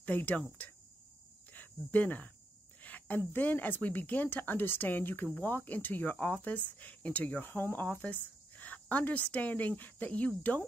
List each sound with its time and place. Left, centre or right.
0.0 s speech: left
1.5 s speech: left